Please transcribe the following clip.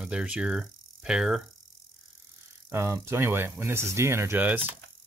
There's your pair. So anyway, when this is de-energized,